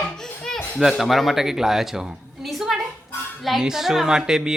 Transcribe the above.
લે, તમારા માટે કંઈક લાયા છો હું. નિશુ માટે લાઈક કરો. નિશુ માટે બી.